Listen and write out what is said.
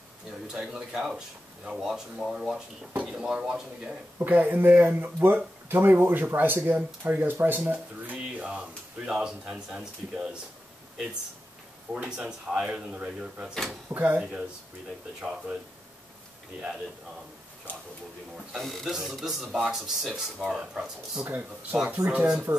You know, you take them to the couch. You know, watch them while you're watching, eat them while you're watching the game. Okay, and then what? Tell me, what was your price again? How are you guys pricing it? $3.10 because it's 40 cents higher than the regular pretzel. Okay. Because we think the chocolate, the added chocolate will be more expensive. And this is a box of 6 of our pretzels. Okay, so $3.10 for.